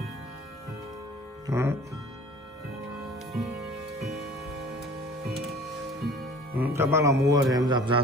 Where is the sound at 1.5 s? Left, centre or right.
Centre.